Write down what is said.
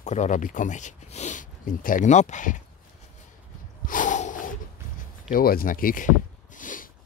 Akkor arabika megy, mint tegnap. Jó ez nekik.